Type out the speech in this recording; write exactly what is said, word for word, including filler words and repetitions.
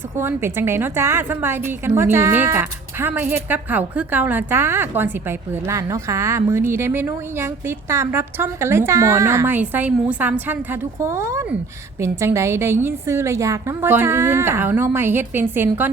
ทุกคนเป็นจังไดเนาะจ้าสำบายดีกันบ่จ้า มื้อนี้เมกะพามาเฮ็ดกับข้าวคือเก่าละจ้าก่อนสิไปเปิดร้านเนาะค่ะมื้อนี้ได้เมนูอีหยังติดตามรับชมกันเลยจ้าหมกหม้อหน่อไม้ใส่หมูสามชั้นค่ะทุกคน เป็นจังใดได้ยินชื่อและอยากนำบ่จ้าก่อนอื่นก็เอาหน่อไม้เฮ็ดเป็นเส้นก่อน